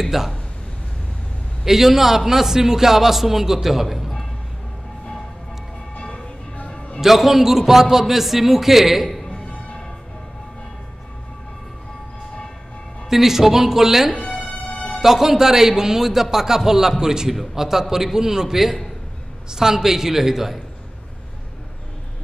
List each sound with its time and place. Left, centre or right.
0.0 s a man's voice: centre
1.6 s a man's voice: centre
7.0 s a man's voice: centre
13.1 s a man's voice: centre
14.1 s music: left
15.0 s a man's voice: centre